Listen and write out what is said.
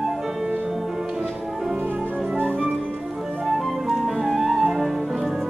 (no speech)